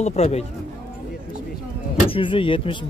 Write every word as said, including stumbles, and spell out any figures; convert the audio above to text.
Пробег үч жүз жетимиш.